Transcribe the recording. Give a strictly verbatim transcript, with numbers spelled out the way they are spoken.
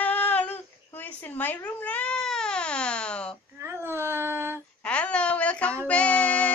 Look who is in my room now. Halo. Hello, welcome Halo. Back.